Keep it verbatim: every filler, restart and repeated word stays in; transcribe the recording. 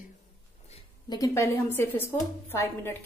लेकिन पहले हम सिर्फ इसको फाइव मिनट।